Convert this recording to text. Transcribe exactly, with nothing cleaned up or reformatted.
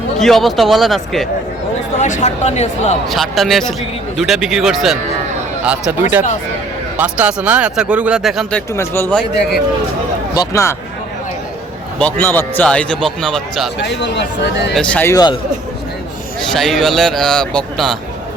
কি অবস্থা বলেন আজকে? অবস্থা ভাই, ষাটটা নিয়ে আসলাম। ষাটটা নিয়ে এসে দুইটা বিক্রি করছেন। আচ্ছা, দুইটা পাঁচটা আছে না? আচ্ছা, গরুগুলা দেখান তো একটু মেজবাউল ভাই। দেখেন। বকনা, বকনা বাচ্চা, এই যে বকনা বাচ্চা। সাইবল বাচ্চা। এ সাইওয়াল, সাইওয়ালের আহ, বকনা।